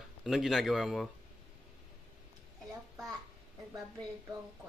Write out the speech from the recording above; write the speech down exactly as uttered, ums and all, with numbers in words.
Anong ginagawa mo? Hello pa, nagbabalad po.